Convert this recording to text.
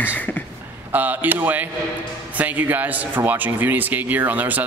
Either way, thank you guys for watching. If you need skate gear on the other side